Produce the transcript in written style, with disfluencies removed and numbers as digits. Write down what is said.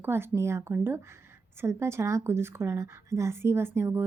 ಅಷ್ಟು ನೀರು ಹಾಕ್ಕೊಂಡು ಸ್ವಲ್ಪ ಚೆನ್ನಾಗಿ ಕುದಿಸ್ಕೊಳ್ಳೋಣ. ಅದು ಹಸಿ ವಾಸನೆ ಹೋಗೋ.